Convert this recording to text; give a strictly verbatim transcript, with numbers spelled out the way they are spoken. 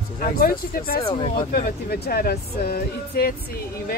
A koju ćete pesmu otpevati večeras i Ceci i